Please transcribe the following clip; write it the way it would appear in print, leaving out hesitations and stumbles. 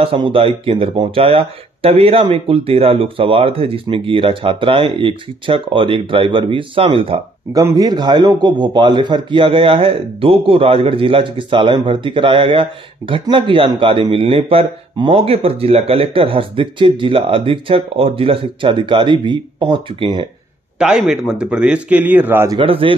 सामुदायिक केंद्र पहुंचाया। टवेरा में कुल 13 लोग सवार थे, जिसमें 11 छात्राएं, एक शिक्षक और एक ड्राइवर भी शामिल था। गंभीर घायलों को भोपाल रेफर किया गया है। 2 को राजगढ़ जिला चिकित्सालय में भर्ती कराया गया। घटना की जानकारी मिलने पर मौके पर जिला कलेक्टर हर्ष दीक्षित, जिला अधीक्षक और जिला शिक्षा अधिकारी भी पहुंच चुके हैं। टाइम 8 मध्य प्रदेश के लिए राजगढ़ से।